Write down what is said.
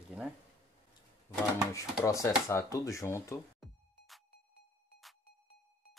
Né? Vamos processar tudo junto.